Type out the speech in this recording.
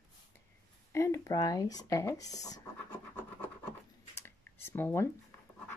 And the price is small one.